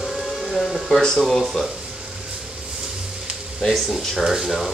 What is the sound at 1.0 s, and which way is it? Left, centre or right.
Speech, centre.